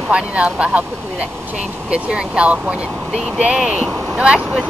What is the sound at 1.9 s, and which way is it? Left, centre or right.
Speech, centre.